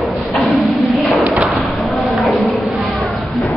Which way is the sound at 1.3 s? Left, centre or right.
Right.